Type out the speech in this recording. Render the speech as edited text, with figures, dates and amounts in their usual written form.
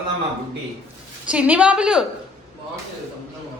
బుడ్డి. చిన్ని బాబులు.